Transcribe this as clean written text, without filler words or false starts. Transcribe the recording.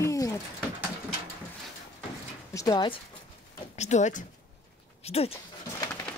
Ждать. Ждать. Ждать.